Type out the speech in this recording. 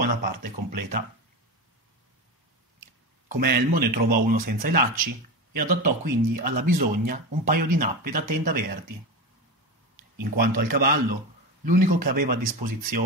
Buona parte completa. Come elmo ne trovò uno senza i lacci e adattò quindi alla bisogna un paio di nappe da tenda verdi. In quanto al cavallo, l'unico che aveva a disposizione.